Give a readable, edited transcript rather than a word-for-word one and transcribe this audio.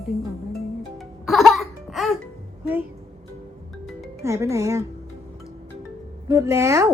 ดึงออกได้ไหมเนี่ย เฮ้ย หายไปไหนอะ หลุดแล้ว